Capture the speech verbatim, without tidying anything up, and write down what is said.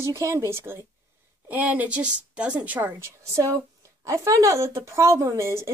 You can, basically. And it just doesn't charge. So I found out that the problem is